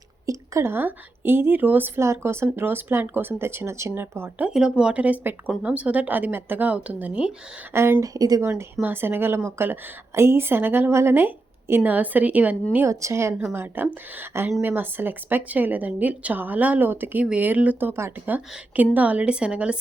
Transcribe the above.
ఇక్కడ ఇది rose flower కోసం, రోజ్ ప్లాంట్ కోసం తెచ్చిన చిన్న పాట్. ఈలోపు వాటర్ వేసి పెట్టుకుంటున్నాం, సో that అది మెత్తగా అవుతుందని. అండ్ ఇదిగోండి మా శనగల మొక్కలు. ఈ శనగల వల్లనే ఈ నర్సరీ ఇవన్నీ వచ్చాయన్నమాట. అండ్ మేము అస్సలు ఎక్స్పెక్ట్ చేయలేదండి. చాలా లోతుకి వేర్లతో పాటుగా కింద ఆల్రెడీ శనగలు.